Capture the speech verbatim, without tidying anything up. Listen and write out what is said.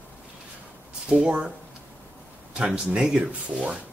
four times negative four.